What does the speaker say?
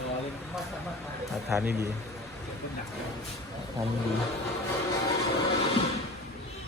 มาตรฐานดี มาตรฐานดี